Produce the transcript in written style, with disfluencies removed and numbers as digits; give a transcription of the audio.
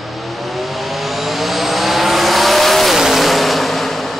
(no speech)